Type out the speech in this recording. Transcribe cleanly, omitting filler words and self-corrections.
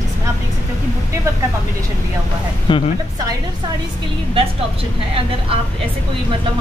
जिसमें आप देख सकते हो कि बुट्टे वर्क का कॉम्बिनेशन दिया हुआ है। मतलब साइडर साड़ीज के लिए बेस्ट ऑप्शन है। अगर आप ऐसे कोई मतलब।